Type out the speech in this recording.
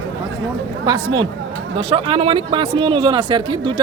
5 মণ। দর্শক আনুমানিক 5 মণ ওজন আছে আর কি। দুইটা।